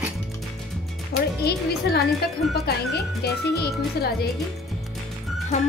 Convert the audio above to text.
और एक विसल आने तक हम पकाएंगे। जैसे ही एक विसल आ जाएगी हम